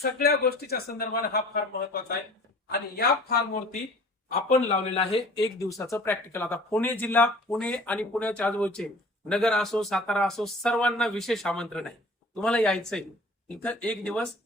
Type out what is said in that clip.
सगळ्या गोष्टीच्या संदर्भात हा फार्म महत्वाचा आहे आणि या फार्मवरती आपण लावलेला आहे एक दिवसाचं प्रॅक्टिकल. आता पुणे जिल्हा, पुणे आणि पुण्याच्या आजूबाजूचे नगर असो, सातारा असो, सर्वांना विशेष आमंत्रण आहे. तुम्हाला यायचंय इथं एक दिवस.